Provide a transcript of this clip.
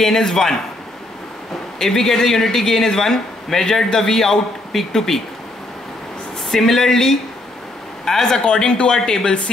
Gain is 1. If we get the unity gain is 1, measure the V out peak to peak. Similarly, as according to our table.